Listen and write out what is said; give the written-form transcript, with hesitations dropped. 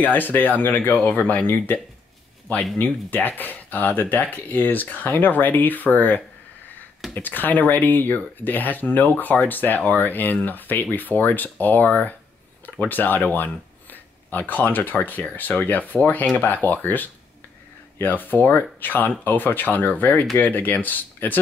Guys, today I'm going to go over my new deck. The deck is kind of ready for... It's kind of ready. It has no cards that are in Fate Reforged or... What's the other one? Khans of Tarkir. So you have 4 Hangarback Walkers. You have 4 Oath of Chandra. Very good against... It's